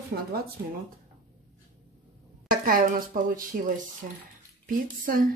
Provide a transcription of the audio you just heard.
На 20 минут. Такая у нас получилась пицца.